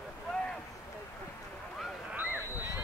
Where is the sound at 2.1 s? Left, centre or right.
Right.